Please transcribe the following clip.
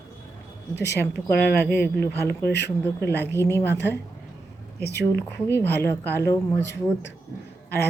কিন্তু শ্যাম্পু করার আগে এগুলো ভালো করে সুন্দর করে লাগিয়ে নিই মাথায়। এ চুল খুবই ভালো, কালো, মজবুত আর।